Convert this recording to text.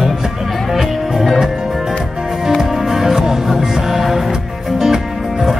Looks better than paid for. Cornrow side.